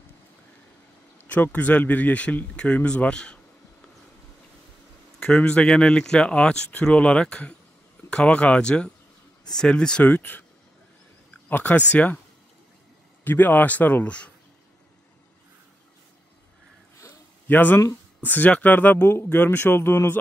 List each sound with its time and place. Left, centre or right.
1.2 s speech: centre
5.2 s speech: centre
10.0 s speech: left
11.4 s speech: left
13.2 s speech: left
17.5 s speech: left